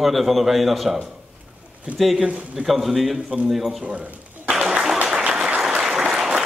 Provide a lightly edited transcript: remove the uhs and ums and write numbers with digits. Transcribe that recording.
Orde van Oranje Nassau. Getekend de kanselier van de Nederlandse Orde.